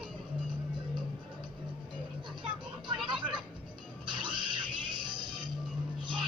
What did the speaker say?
それじゃ、お願いします。